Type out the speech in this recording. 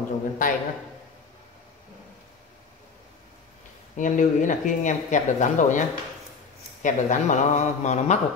Dùng đến tay nữa. Anh em lưu ý là khi anh em kẹp được rắn rồi nhá, kẹp được rắn mà nó mắc vào.